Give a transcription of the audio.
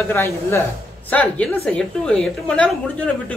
கேட்குறாங்க. இல்லை சார், என்ன சார் 8 மணி நேரம் முடிஞ்சோன்னே வீட்டுக்கு.